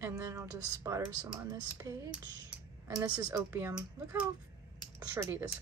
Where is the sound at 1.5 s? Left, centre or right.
Centre.